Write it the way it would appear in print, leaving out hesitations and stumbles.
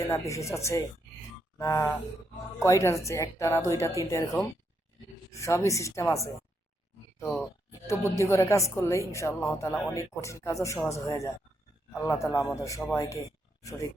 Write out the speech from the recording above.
না বেশি চাচ্ছে, না কয়টা চাচ্ছে, একটা না দুইটা তিনটা, এরকম সবই সিস্টেম আছে। তো একটু বুদ্ধি করে কাজ করলে ইনশাআল্লাহ তাআলা অনেক কঠিন কাজও সহজ হয়ে যায়। আল্লাহ তাআলা আমাদের সবাইকে সঠিক।